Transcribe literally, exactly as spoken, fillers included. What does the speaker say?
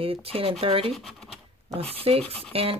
ten and thirty, a six and